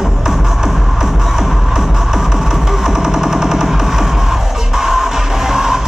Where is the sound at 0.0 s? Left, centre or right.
Centre.